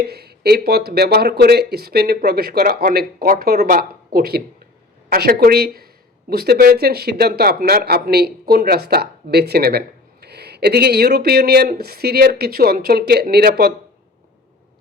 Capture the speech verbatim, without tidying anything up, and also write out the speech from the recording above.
এই পথ ব্যবহার করে স্পেনে প্রবেশ করা অনেক কঠোর বা কঠিন। আশা করি বুঝতে পেরেছেন। সিদ্ধান্ত আপনার, আপনি কোন রাস্তা বেছে নেবেন। এদিকে ইউরোপীয় ইউনিয়ন সিরিয়ার কিছু অঞ্চলকে নিরাপদ।